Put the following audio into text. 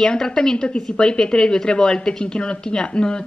È un trattamento che si può ripetere 2 o 3 volte finché non otteniamo.